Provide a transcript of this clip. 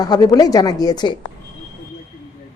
হবে বলে জানা গিয়েছে।